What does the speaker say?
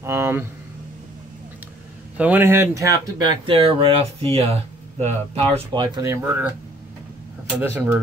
So I went ahead and tapped it back there right off the power supply for the inverter, for this inverter.